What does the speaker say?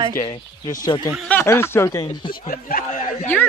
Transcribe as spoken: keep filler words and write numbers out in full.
Gay. Just joking. I'm just joking. You're